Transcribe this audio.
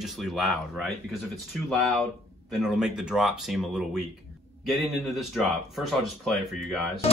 Loud, right? Because if it's too loud, then it'll make the drop seem a little weak. Getting into this drop, first I'll just play it for you guys.